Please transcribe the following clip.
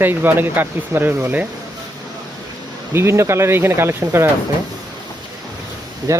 Size বা অনেকে cut piece marble বলে। বিভিন্ন কালারের এখানে কালেকশন করা আছে। যারা।